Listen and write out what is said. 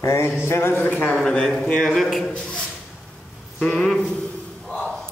Hey, say hello to the camera then. Yeah, look. Hmm.